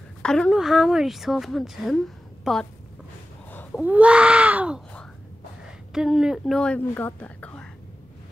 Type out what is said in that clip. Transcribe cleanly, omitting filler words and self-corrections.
I don't know how I'm already 12 months in, but wow! Didn't know I even got that car.